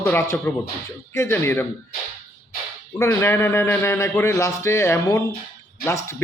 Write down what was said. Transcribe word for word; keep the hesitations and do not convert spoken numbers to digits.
রাজ চক্রবর্তী, কে জানি এরম। ওনারা নেয় না নেয় না নেয় না করে লাস্টে এমন লাস্ট।